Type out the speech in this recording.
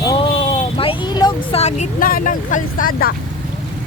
Oh, may ilog sa gitna ng kalsada.